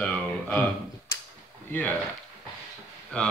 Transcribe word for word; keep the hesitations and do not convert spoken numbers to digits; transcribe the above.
So, um, yeah.